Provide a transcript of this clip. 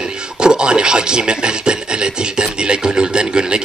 Kur'an-ı Hakim'i elden ele, dilden dile, gönülden gönüle.